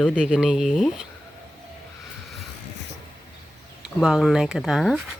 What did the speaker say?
దిగినాయి, బాగున్నాయి కదా.